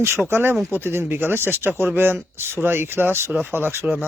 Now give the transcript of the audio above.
সকালে এবং প্রতিদিন বিকালে চেষ্টা করবেন সূরা ইখলাস, সূরা ফালাক, সূরা।